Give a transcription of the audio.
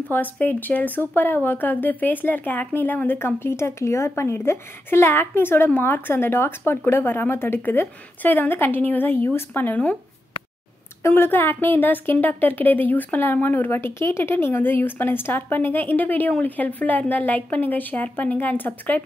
Phosphate gel சூப்பராக work ஆகுது. ஃபேஸில் இருக்க ஆக்னிலாம் வந்து கம்ப்ளீட்டாக கிளியர் பண்ணிடுது. சில ஆக்னிஸோட மார்க்ஸ், அந்த டார்க் ஸ்பாட் கூட வராமல் தடுக்குது. ஸோ இதை வந்து கண்டினியூஸாக யூஸ் பண்ணணும். உங்களுக்கு ஆக்னே இருந்தால் ஸ்கின் டாக்டர் கிட்ட இதை யூஸ் பண்ணலாமான்னு ஒரு வாட்டி கேட்டுட்டு நீங்கள் வந்து யூஸ் பண்ண ஸ்டார்ட் பண்ணுங்கள். இந்த வீடியோ உங்களுக்கு ஹெல்ப்ஃபுல்லாக இருந்தால் லைக் பண்ணுங்கள், ஷேர் பண்ணுங்கள் அண்ட் சப்ஸ்கிரைப்.